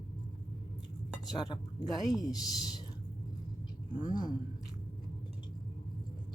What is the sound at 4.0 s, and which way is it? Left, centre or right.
Speech, centre.